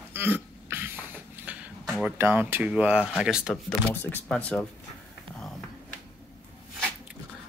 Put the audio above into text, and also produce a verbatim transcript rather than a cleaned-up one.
Work down to, uh, I guess, the, the most expensive. Um,